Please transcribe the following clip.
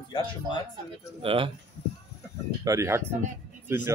Ja, die Haxen sind ja.